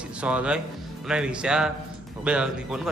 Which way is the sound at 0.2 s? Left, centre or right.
Centre.